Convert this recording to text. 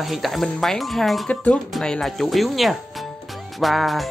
Hiện tại mình bán hai cái kích thước này là chủ yếu nha. Và